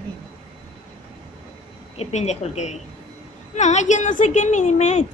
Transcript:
Qué pendejo el que vi. No, yo no sé qué mini.